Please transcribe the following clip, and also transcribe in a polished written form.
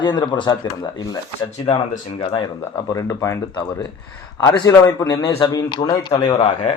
ராஜேந்திர பிரசாத் இருந்தார். இல்லை, சச்சிதானந்த சின்ஹா தான் இருந்தார். அப்போ 2 பாயிண்ட் தவறு. அரசியலமைப்பு நிர்ணய சபையின் துணைத் தலைவராக